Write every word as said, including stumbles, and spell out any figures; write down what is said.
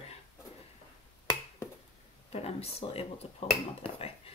But I'm still able to pull them up that way.